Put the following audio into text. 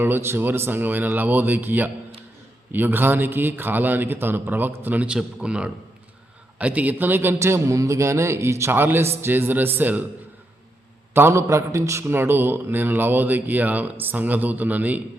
చివరి సంఘమైన లవొదికీయ యుగానికి కాలానికి తాను ప్రవక్తనని చెప్పుకున్నాడు. అయితే ఇతని కంటే ముందుగానే ఈ చార్లెస్ టేజ్ రస్సెల్ తాను ప్రకటించుకున్నాడు, నేను లవొదికీయ సంఘదూతనని.